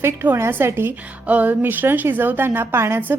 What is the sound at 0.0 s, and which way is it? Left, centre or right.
A woman's voice, right.